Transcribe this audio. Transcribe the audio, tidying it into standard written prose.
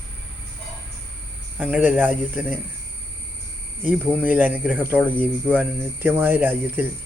അങ്ങയുടെ രാജ്യത്തിന് ഈ ഭൂമിയിൽ അനുഗ്രഹത്തോടെ ജീവിക്കുവാനും നിത്യമായ രാജ്യത്തിൽ.